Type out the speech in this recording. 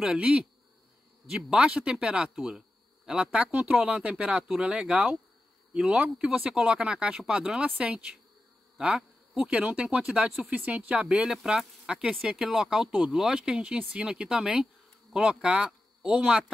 Ali de baixa temperatura. Ela tá controlando a temperatura legal e logo que você coloca na caixa padrão ela sente, tá? Porque não tem quantidade suficiente de abelha para aquecer aquele local todo. Lógico que a gente ensina aqui também colocar ou uma